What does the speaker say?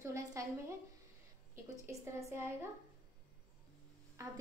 चोला style में है। ये कुछ इस तरह से आएगा। आप।